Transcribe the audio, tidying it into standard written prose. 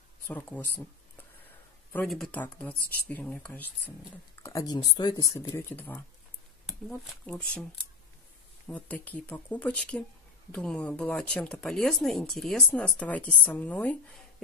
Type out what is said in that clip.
48. Вроде бы так, 24, мне кажется. Один стоит, если берете два. Вот, в общем, вот такие покупочки. Думаю, была чем-то полезна, интересно. Оставайтесь со мной.